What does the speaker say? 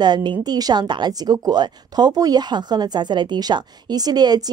的林地上打了几个滚，头部也狠狠地砸在了地上。一系列。